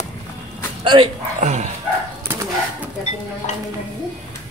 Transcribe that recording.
Aray! Pagdating ng ano.